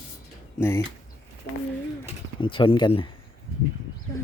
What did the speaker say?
ไหน ตรงนี้ มันชนกันน่ะ